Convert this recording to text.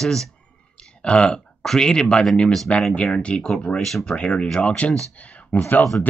Created by the Numismatic Guaranty Corporation for Heritage Auctions. We felt that